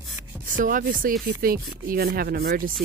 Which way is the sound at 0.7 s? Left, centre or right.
Right.